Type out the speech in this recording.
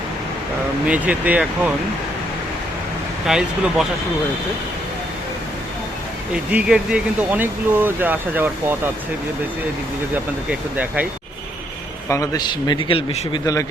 মেঝেতে এখন টাইলসগুলো বসা শুরু হয়েছে। এই ডি গেট দিয়ে কিন্তু অনেকগুলো আসা যাওয়ার পথ আছে। বেশি এদিক দিয়ে যদি আপনাদেরকে একটু দেখাই, বাংলাদেশ মেডিকেল বিশ্ববিদ্যালয়।